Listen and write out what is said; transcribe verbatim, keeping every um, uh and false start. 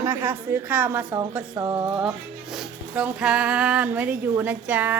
นะคะ ซื้อข้าวมาสองกระสอบ โรงทานไม่ได้อยู่นะจ๊ะ